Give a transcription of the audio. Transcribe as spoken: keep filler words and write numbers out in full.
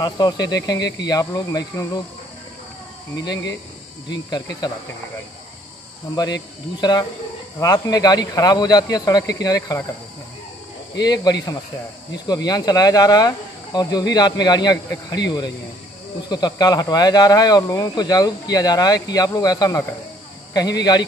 खासतौर से देखेंगे कि आप लोग मैक्सिमम लोग मिलेंगे ड्रिंक करके चलाते हुए गाड़ी, नंबर एक। दूसरा, रात में गाड़ी ख़राब हो जाती है, सड़क के किनारे खड़ा कर देते हैं, ये एक बड़ी समस्या है जिसको अभियान चलाया जा रहा है और जो भी रात में गाड़ियाँ खड़ी हो रही हैं उसको तत्काल हटवाया जा रहा है और लोगों को जागरूक किया जा रहा है कि आप लोग ऐसा ना करें, कहीं भी गाड़ी।